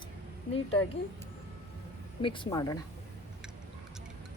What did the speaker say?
ನೀಟಾಗಿ ಮಿಕ್ಸ್ ಮಾಡೋಣ.